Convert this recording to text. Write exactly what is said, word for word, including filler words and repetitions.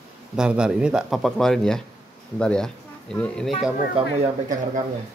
Ntar, ntar, ini tak papa keluarin ya. Bentar ya. Ini ini kamu kamu yang pegang rekamnya.